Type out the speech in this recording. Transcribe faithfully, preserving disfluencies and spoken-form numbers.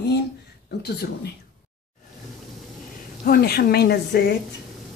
انتظروني. هون حمينا الزيت.